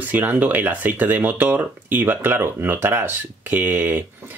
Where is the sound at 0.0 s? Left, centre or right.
Right.